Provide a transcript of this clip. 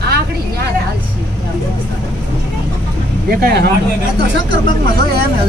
આગળી ન્યા જ હાલશે. દેખાય? હા. તો શક્કરબાગમાં જોઈએ એમ.